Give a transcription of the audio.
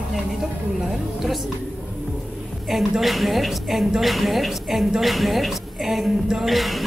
Ini tuh pulen, terus endol grapes, endol grapes, endol grapes, endol.